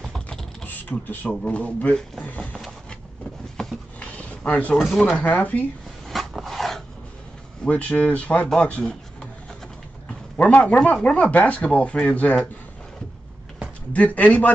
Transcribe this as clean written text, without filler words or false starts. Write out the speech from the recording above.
Scoot this over a little bit. All right, so we're doing a halfie, which is $5. Where my basketball fans at? Did anybody